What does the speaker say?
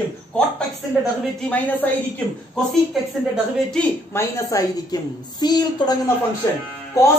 Coat എക്സിന്റെ derivative minus ആയിരിക്കും, cosec എക്സിന്റെ ഡെറിവേറ്റീവ് മൈനസ് ആയിരിക്കും. സിയിൽ തുടങ്ങുന്ന ഫംഗ്ഷൻ കോസ്.